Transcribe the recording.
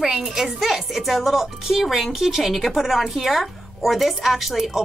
Ring is this. It's a little key ring keychain. You can put it on here, or this actually